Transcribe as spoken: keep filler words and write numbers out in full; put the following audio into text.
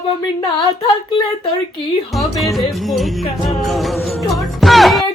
আমি না থাকলে তোর কি হবে রে বোকা? ঠোঁট ফুলিয়ে।